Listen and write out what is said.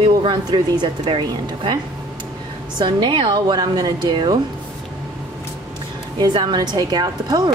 We will run through these at the very end, okay? So now what I'm going to do is I'm going to take out the.